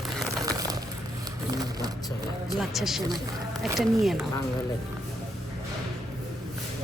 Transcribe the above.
লাচ্ছা সেমাই একটা নিয়ে নাও। বাঙালি।